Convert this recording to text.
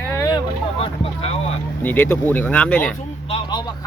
มันบ่ฮ้อนบักขาวอ่ะ นี่เด็ดตัวผู้นี่ก็งามด้วยเนี่ย เอาบัก